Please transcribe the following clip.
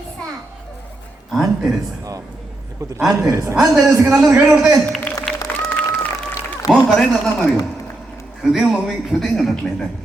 Ann Teresa. Ann Teresa. Ann തെരേസയ്ക്ക് നല്ലൊരു കേട് കൊടുത്തേ. മോൻ പറയുന്നത് എന്താണെന്നറിയോ? ഹൃദയം, മമ്മി ഹൃദയം കണ്ടിട്ടില്ലേ അല്ലേ?